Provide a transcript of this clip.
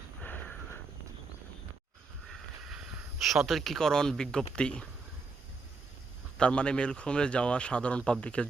সতর্কীকরণ বিজ্ঞপ্তি, তার মানে মেলখুমে যাওয়া সাধারণ পাবলিকের।